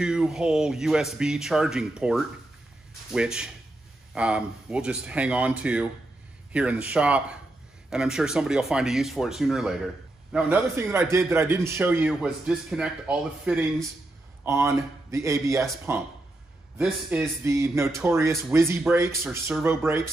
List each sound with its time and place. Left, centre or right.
0.0 s a man's voice: centre